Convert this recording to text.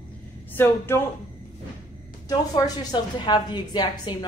So don't force yourself to have the exact same